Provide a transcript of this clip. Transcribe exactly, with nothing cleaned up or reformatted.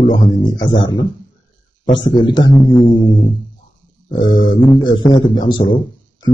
Loo xam ne nii hasard la, parce que li tax ñu fenêtre bi am solo.